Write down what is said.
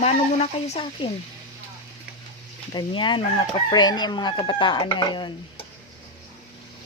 Mano muna kayo sa akin. Ganyan, mga ka-friendly ang mga kabataan ngayon.